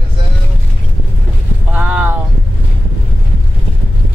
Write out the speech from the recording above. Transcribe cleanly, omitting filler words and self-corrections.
Wow.